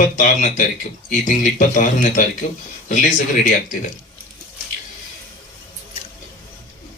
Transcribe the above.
26ನೇ ತಾರೀಕು, ಈ ತಿಂಗಳು 26ನೇ ತಾರೀಕು ರಿಲೀಸ್ಗೆ ರೆಡಿ ಆಗ್ತಿದೆ.